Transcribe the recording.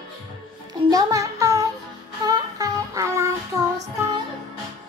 And oh my, I like your style.